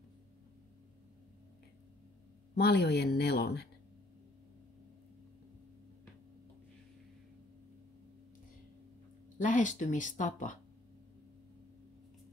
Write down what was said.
Maljojen nelonen. Lähestymistapa.